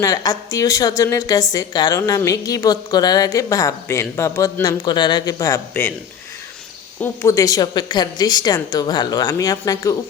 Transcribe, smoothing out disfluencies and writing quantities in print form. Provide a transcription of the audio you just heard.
আত্মীয় স্বজনের কাছে কারো নামে গীবত করার আগে ভাববেন বা বদনাম করার আগে ভাববেন। উপদেশ অপেক্ষা দৃষ্টান্ত ভালো। আমি আপনাকে।